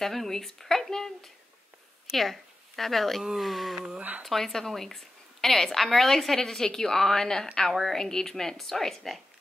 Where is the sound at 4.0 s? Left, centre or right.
Right.